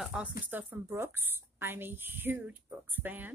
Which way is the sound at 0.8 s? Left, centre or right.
Right.